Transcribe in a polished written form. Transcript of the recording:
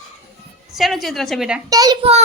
શેનું ચિત્ર છે બેટા? ટેલિફોન.